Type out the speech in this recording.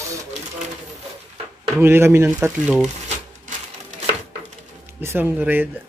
Bumili kami ng tatlo. Isang red,